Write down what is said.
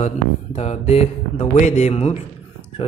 The way they move. So.